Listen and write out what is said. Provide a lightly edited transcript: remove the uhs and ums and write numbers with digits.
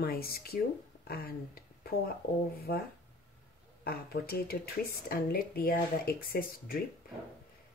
My skew and pour over a potato twist and let the other excess drip.